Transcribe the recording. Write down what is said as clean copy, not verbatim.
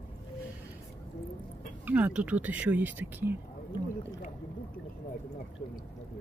А тут вот еще есть такие. Вот.